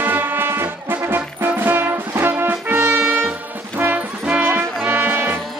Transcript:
(no speech)